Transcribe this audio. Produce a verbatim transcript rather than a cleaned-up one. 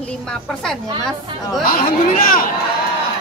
Lima persen ya, Mas. Alhamdulillah.